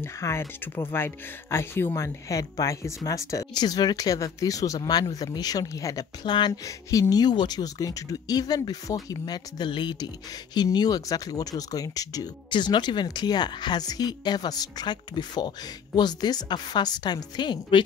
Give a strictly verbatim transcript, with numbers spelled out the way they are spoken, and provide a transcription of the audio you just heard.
Hired to provide a human head by his master. It is very clear that this was a man with a mission. He had a plan. He knew what he was going to do even before he met the lady. He knew exactly what he was going to do. It is not even clear, has he ever striked before? Was this a first time thing?